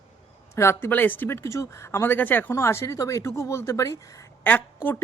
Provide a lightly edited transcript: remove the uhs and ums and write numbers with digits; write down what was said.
রাত্রিবেলা এস্টিমেট কিছু আমাদের কাছে এখনও আসেনি, তবে এটুকু বলতে পারি 1 কোটি।